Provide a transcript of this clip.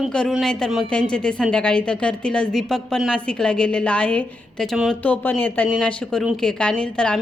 करू, नाही तर मग त्यांचे ते संध्याकाळी तर करतीलच. दीपक पण नाशिकला गेलेला आहे, त्याच्यामुळे तो पण येताना नाशिकवरून केक आणील. तर आम्ही.